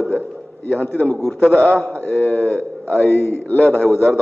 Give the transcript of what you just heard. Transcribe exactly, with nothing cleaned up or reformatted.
Iyo hantida maguurtada ah ee ay leedahay wasaaradda.